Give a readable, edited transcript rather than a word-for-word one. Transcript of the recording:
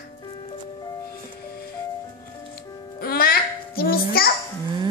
엄마, 재밌어?